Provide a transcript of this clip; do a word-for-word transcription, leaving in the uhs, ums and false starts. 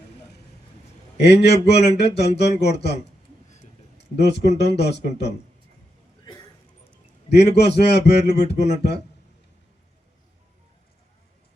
ఏం చెప్పుకోవాలంటే తంతాను కొడతాను, దోసుకుంటాను దాచుకుంటాను, దీనికోసమే ఆ పేర్లు పెట్టుకున్నట్ట.